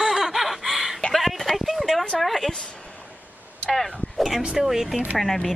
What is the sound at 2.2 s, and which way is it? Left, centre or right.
Speech, centre.